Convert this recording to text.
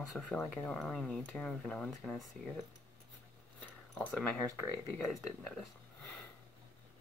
Also feel like I don't really need to if no one's gonna see it. Also, my hair's gray if you guys didn't notice.